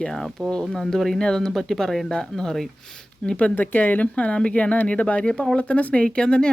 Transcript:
അപ്പോൾ നന്ദു പറയും, ഇനി അതൊന്നും പറ്റി പറയണ്ട എന്ന് പറയും. ഇനിയിപ്പോൾ എന്തൊക്കെയായാലും അനാമികയാണ് അനിയുടെ ഭാര്യ, അപ്പോൾ അവളെ തന്നെ സ്നേഹിക്കാൻ തന്നെ.